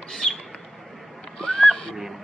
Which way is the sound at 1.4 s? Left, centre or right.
Left.